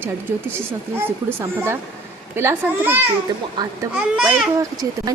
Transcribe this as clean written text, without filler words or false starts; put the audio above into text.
జ్యోతిష శాస్త్రం శుక్రుడు సంపద, విలాసవంతమైన జీవితము, అందము, వైభవ జీవితం.